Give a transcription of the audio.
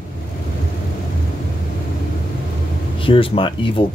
Here's my evil